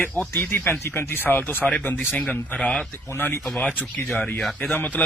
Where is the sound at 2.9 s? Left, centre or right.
Left.